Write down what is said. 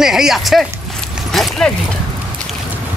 हैया छै। भेटलै।